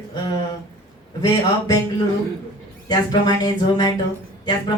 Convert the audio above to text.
Way of Bengaluru, त्याचप्रमाणे झोमॅटो, त्याचप्रमाणे.